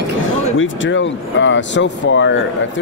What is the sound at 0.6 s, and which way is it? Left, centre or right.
Speech, left.